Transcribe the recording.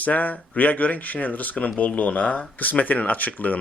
Rüya gören kişinin rızkının bolluğuna, kısmetinin açıklığına,